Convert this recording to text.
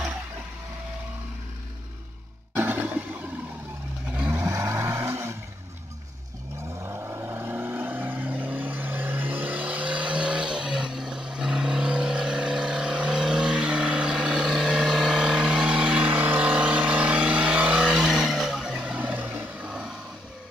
(no speech)